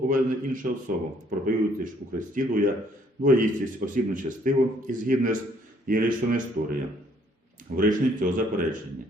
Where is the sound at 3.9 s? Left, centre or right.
Right.